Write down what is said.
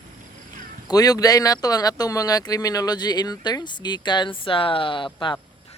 Kuyog dai nato ang atong mga criminology interns gikan sa PAP.